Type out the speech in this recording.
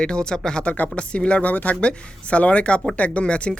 এটা হচ্ছে আপনার হাতার কাপড়টা সিমিলারভাবে থাকবে, সালোয়ারের কাপড়টা একদম ম্যাচিং।